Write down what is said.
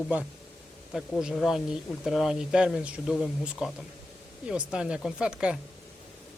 Також ранній, ультраранній термін з чудовим мускатом. І остання конфетка.